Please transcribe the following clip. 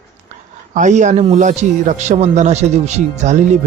आई आणि मुलाची रक्षाबंधनाच्या दिवशी झालेली भेट.